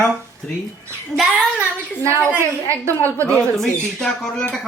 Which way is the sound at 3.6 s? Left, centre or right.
Centre.